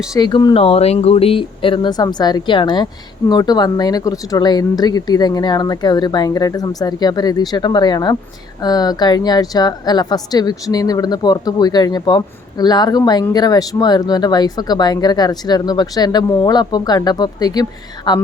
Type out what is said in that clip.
അഭിഷേകും നോറയും കൂടി ഇരുന്ന് സംസാരിക്കുകയാണ്. ഇങ്ങോട്ട് വന്നതിനെ കുറിച്ചിട്ടുള്ള എൻട്രി കിട്ടിയത് എങ്ങനെയാണെന്നൊക്കെ അവർ ഭയങ്കരമായിട്ട് സംസാരിക്കുക. അപ്പോൾ രതീഷേട്ടൻ പറയാണ്, കഴിഞ്ഞ ആഴ്ച അല്ല ഫസ്റ്റ് എവിക്ഷനിൽ നിന്ന് ഇവിടുന്ന് പുറത്ത് പോയി കഴിഞ്ഞപ്പോൾ എല്ലാവർക്കും ഭയങ്കര വിഷമമായിരുന്നു. എന്റെ വൈഫൊക്കെ ഭയങ്കര കരച്ചിലായിരുന്നു. പക്ഷേ എന്റെ മോളപ്പം കണ്ടപ്പോഴത്തേക്കും.